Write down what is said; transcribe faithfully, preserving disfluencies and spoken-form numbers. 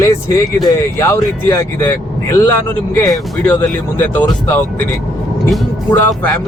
Place ಹೇಗಿದೆ, ಯಾವ ರೀತಿಯಾಗಿದೆ, ಎಲ್ಲಾನು ನಿಮ್ಗೆ ವಿಡಿಯೋದಲ್ಲಿ ಮುಂದೆ ತೋರಿಸ್ತಾ ಹೋಗ್ತೀನಿ. ನಿಮ್ ಕೂಡ ಫ್ಯಾಮಿಲಿ.